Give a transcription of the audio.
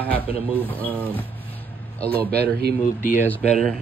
I happen to move a little better. He moved DS better.